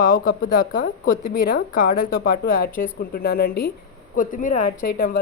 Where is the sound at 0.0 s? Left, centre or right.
Left.